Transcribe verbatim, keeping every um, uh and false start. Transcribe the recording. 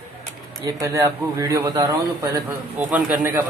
ये पहले आपको वीडियो बता रहा हूँ जो पहले ओपन करने का।